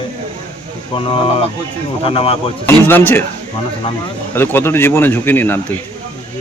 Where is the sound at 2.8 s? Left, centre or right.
Centre.